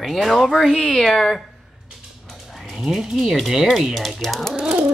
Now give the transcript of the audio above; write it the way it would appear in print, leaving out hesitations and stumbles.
Bring it over here. Bring it here. There you go.